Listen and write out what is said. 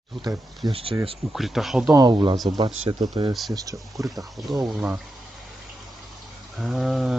Tutaj jeszcze jest ukryta hodowla. Zobaczcie, to jest jeszcze ukryta hodowla.